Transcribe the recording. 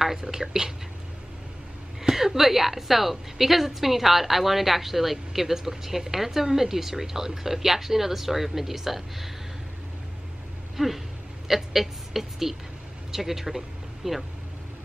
Pirates of the Caribbean. But yeah, so because it's Sweeney Todd, I wanted to actually like give this book a chance, and it's a Medusa retelling. So if you actually know the story of Medusa, it's deep. Check your turning, you know.